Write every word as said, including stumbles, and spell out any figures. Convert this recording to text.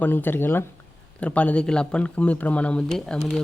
आपण विचार केला तर पाला देखील आपण कमी प्रमाणामध्ये म्हणजे.